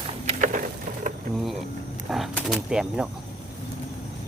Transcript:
นี่ หนึ่งแต้มพี่น้อง